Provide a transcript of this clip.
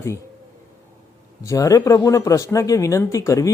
જ્યારે પ્રભુને પ્રશ્ન કે વિનંતી કરવી.